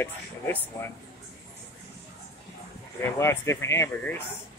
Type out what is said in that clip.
This one, we have lots of different hamburgers.